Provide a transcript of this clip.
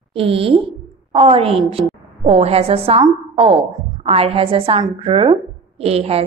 E, orange. O has a sound O. R has a sound R. A has